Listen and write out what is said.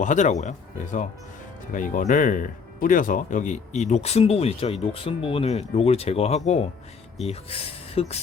하더라고요. 그래서 제가 이거를 뿌려서 여기 이 녹슨 부분 있죠. 이 녹슨 부분을 녹을 제거하고 이